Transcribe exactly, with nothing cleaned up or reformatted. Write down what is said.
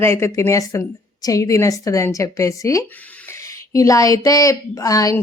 అయితే తినేస్తుంది, చెయ్యి తినేస్తుంది అని చెప్పేసి. ఇలా అయితే.